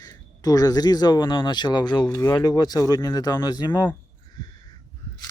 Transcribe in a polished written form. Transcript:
Тоже зрізав, вона почала вже увялюватися, вроде недавно знімав.